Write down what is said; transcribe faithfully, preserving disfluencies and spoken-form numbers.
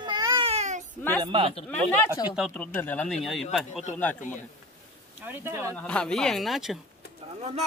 Más, más. Más Nacho. Aquí está otro de la niña ahí, va, otro Nacho, more. Ahorita. Ah, bien, Nacho.